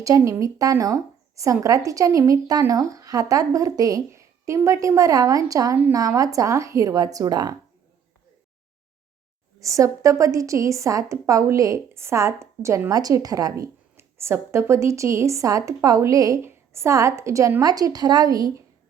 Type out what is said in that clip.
च्या निमित्तानं, संक्रांतीच्या निमित्तानं हातात भरते टिंबटिंबरावांच्या नावाचा हिरवा चुडा. सप्तपदीची सात पाऊले सात जन्माची ठरावी. सप्तपदीची सात पाऊले सात जन्माची ठरावी.